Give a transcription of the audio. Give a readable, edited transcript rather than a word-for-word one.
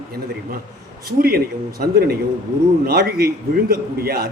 என்ன தெரியுமா? சூரியனையும் சந்திரனையும் ஒரு நாழிகை விழுங்கக்கூடிய.